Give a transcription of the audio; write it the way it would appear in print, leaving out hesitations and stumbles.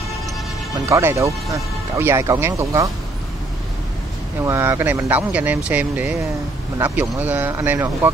Mình có đầy đủ, cẩu dài cẩu ngắn cũng có. Nhưng mà cái này mình đóng cho anh em xem để mình áp dụng, anh em nào không có.